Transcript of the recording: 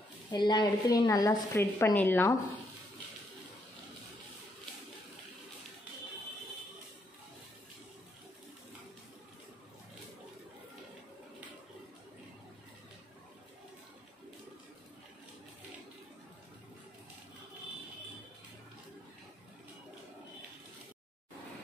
எல்லா இடத்துலையும் நல்லா ஸ்ப்ரெட் பண்ணிடலாம்.